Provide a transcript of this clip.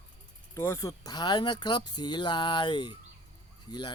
ตัวสุดท้ายนะครับ สีลาย